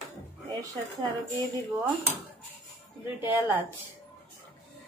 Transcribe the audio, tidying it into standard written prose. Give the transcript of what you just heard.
এর সাথে আরো দিয়ে দিব দুইটা এলাচ।